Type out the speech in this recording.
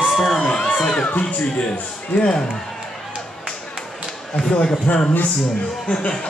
Experiment. It's like a petri dish. Yeah. I feel like a paramecium.